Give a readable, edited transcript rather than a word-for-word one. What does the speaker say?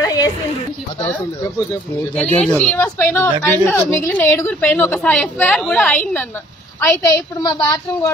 చేసిండ్రు. ఎలిగేటి శ్రీనివాస్ పైన అండ్ మిగిలిన ఏడుగురు పైన ఒకసారి ఎఫ్ఐఆర్ కూడా అయిందన్న. అయితే ఇప్పుడు మా బాత్రూమ్.